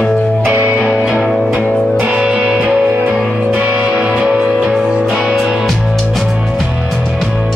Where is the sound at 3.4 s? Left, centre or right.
Right; by 7.5 s centre.